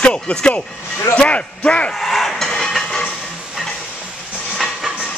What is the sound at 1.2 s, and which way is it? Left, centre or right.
Speech, left.